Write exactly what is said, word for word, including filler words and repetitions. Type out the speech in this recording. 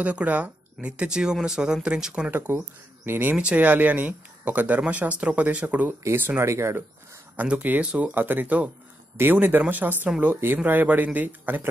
బోధకుడా, నిత్యజీవమును స్వతంత్రించుకొనుటకు నేనేమి చేయాలి అని ఒక ధర్మశాస్త్రోపదేశకుడు యేసును అడిగాడు. అందుకు యేసు అతనితో, దేవుని ధర్మశాస్త్రంలో ఏం వ్రాయబడింది అని.